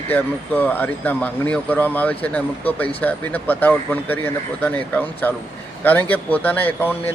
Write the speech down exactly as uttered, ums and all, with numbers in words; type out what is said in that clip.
કે અમુક તો આ રીતના માંગણીઓ કરવામાં આવે છે અને અમુક તો પૈસા આપીને પતાવટ પણ કરી અને પોતાના એકાઉન્ટ ચાલુ, કારણ કે પોતાના એકાઉન્ટની.